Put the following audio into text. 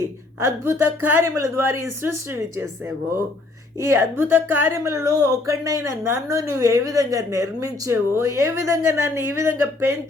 అద్భుత కార్యముల ద్వారా ఈ సృష్టిని చేసావో, ఈ అద్భుత కార్యములలో ఒకడినైన నన్ను నువ్వు ఏ విధంగా నిర్మించావో, ఏ విధంగా నన్ను ఈ విధంగా పెంచి.